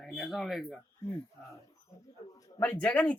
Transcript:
నిజం లేదుగా. మరి జగన్.